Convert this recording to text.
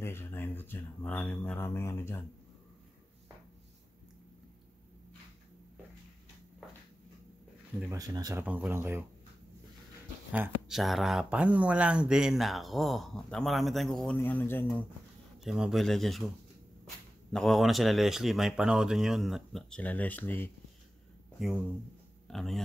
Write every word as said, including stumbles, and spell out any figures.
Guys, nine votes yan. Marami, maraming ano dyan. Hindi ba sinasarapan ko lang kayo? Ha? Sarapan mo lang din ako. Marami tayong kukunin ano dyan yung sa Mobile Legends ko. Nakuha ko na sila Leslie. May panood din yun. Sila Leslie. Yung ano niya.